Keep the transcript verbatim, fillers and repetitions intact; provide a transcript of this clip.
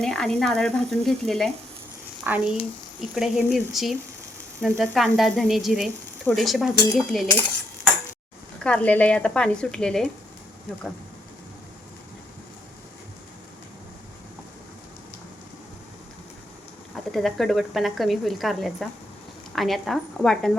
आणि नारळ भाजून घेतलेला आहे. आणि इकडे हे मिरची, नंतर कांदा, धने, जिरे थोडेसे भाजून घेतलेले. कारल्याला आता पाणी सुटलेले आहे, हो का. आता त्याचा कडवटपणा कमी होईल कारल्याचा. आणि आता वाटण.